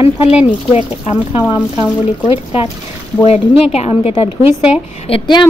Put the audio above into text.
আনফালে নিকুৱে আম খাওঁ আম খাওঁ বুলি কৈ থকাত বৌয়ে ধুনীয়াকৈ আমকেইটা ধুইছে। এতিয়া।